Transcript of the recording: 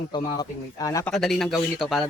To mga kapingwing. Napakadali nang gawin ito para